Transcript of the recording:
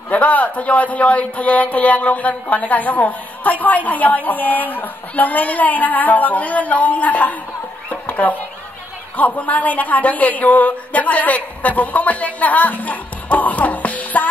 เดี๋ยวก็ทยอยทยอยทะแยงทะแยงลงกันก่อนแล้วกันครับผม ค่อยๆทยอยทยแยงลงเรื่อยๆนะคะระวังลื่นล้มนะคะ ครับ ขอบคุณมากเลยนะคะ ยังเด็กอยู่ถึงจะเด็กแต่ผมก็ไม่เล็กนะฮะ โอ้